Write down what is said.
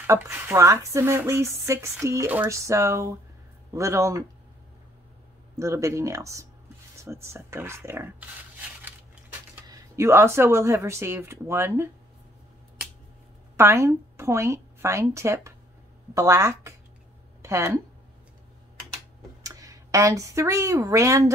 Approximately 60 or so little bitty nails. So let's set those there. You also will have received one fine point, fine tip black pen and three random.